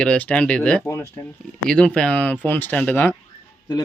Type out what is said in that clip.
Stand இது. Phone stand. இதுவும் phone stand தான். இதில்.